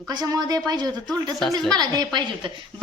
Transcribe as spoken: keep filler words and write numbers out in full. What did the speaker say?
कशामुळे द्याय पाहिजे होतं? उलट तुम्हीच मला द्याय पाहिजे होतं.